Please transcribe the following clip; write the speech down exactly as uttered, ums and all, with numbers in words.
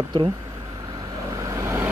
Quatro.